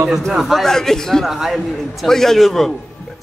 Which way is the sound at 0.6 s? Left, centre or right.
Centre.